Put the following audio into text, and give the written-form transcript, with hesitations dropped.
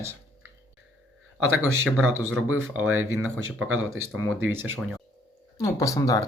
А також ще брату зробив, але він не хоче показуватись, тому дивіться, що у нього. Ну, по стандарту.